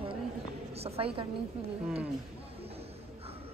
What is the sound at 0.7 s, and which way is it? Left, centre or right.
Speech, centre.